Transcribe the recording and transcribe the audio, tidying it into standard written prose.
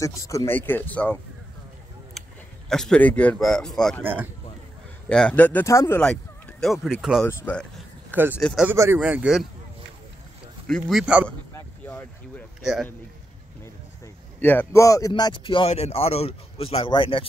Six could make it, so that's pretty good, but fuck, man. Yeah, the times were like, they were pretty close, but because if everybody ran good, we probably If Max PR'd, he would have definitely made it to state. Yeah, well, if Max PR'd and Otto was like right next